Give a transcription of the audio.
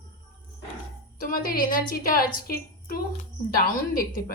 তোমাদের এনার্জিটা আজকে একটু ডাউন দেখতে পাচ্ছি।